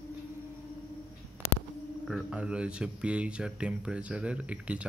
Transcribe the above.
আর রয়েছে পিএইচ আর টেম্পারেচারের একটি।